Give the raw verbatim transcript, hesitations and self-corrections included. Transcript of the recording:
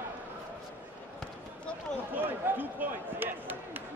Two points, two points, yes.